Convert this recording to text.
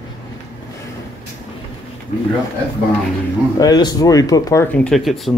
You can drop F-bombs if you want. Hey, this is where you put parking tickets in.